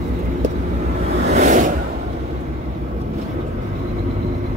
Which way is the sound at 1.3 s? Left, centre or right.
Right.